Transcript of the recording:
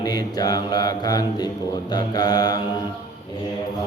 niccaṃ rakkhanti puttakaṃ, evaṃ